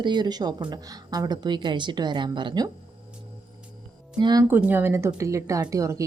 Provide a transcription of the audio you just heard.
ചെറിയൊരു ഷോപ്പുണ്ട്, അവിടെ പോയി കഴിച്ചിട്ട് വരാൻ പറഞ്ഞു. ഞാൻ കുഞ്ഞവനെ തൊട്ടിലിട്ട് ആട്ടി ഉറക്കി.